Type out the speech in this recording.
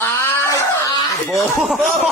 Bo.